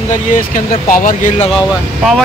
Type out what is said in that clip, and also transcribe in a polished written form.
अंदर ये इसके अंदर पावर गेयर लगा हुआ है। पावर।